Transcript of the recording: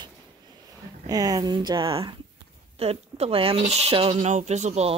And the lambs show no visible